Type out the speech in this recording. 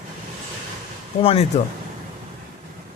প্রমাণিত।